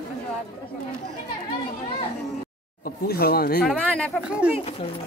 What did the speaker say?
पप्पू छड़वान है। छड़वान है पप्पू की।